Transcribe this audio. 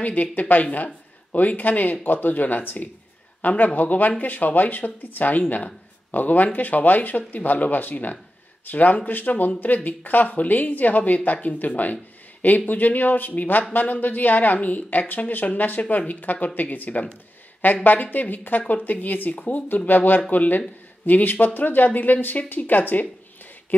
আমি দেখতে পাই না, ওইখানে কতজন আছে। আমরা ভগবানকে সবাই সত্যি চাই না, ভগবানকে সবাই সত্যি ভালোবাসি না। শ্রীরামকৃষ্ণ মন্ত্রে দীক্ষা হলেই যে হবে তা কিন্তু নয়। এই পূজনীয় বিভাত্মানন্দজি আর আমি একসঙ্গে সন্ন্যাসের পর ভিক্ষা করতে গেছিলাম। এক বাড়িতে ভিক্ষা করতে গিয়েছি, খুব দুর্ব্যবহার করলেন, জিনিসপত্র যা দিলেন সে ঠিক আছে,